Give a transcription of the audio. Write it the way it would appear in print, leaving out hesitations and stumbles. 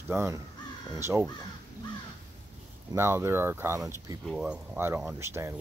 Done and it's over. Now there are comments of people, well, I don't understand.